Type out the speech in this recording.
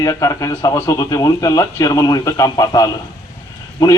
या कारखान्याचे सभासद होते, म्हणून त्यांना चेअरमन म्हणून इथं काम पाहता आलं. म्हणून.